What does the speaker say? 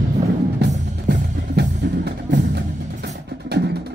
(no speech)